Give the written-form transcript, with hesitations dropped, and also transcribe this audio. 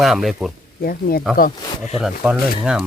งามเลยพุ่น เดี๋ยวเมียนกล่อง เอาตัวนั้นก่อนเลยงาม